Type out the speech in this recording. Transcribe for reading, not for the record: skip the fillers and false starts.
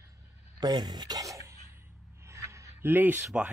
Perkele. Lisva.